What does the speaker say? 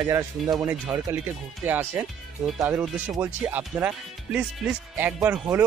যারা সুন্দরবনের ঝড়খালিতে ঘুরতে আসেন তো তাদের উদ্দেশ্যে বলছি, আপনারা প্লিজ প্লিজ একবার হলেও।